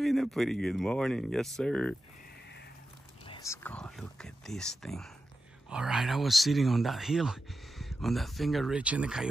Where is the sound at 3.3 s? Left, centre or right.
Centre.